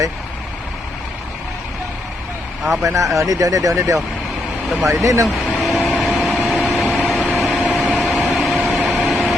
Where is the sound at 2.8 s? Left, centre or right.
Right.